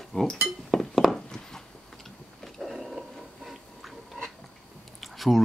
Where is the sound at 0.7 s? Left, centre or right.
Centre.